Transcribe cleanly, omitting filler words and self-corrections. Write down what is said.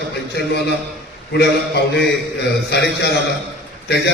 95 आला, कुणाला 3.75 आला. त्याच्या.